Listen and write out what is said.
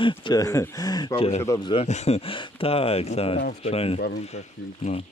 Spało się dobrze. Tak, No, w takich warunkach. No.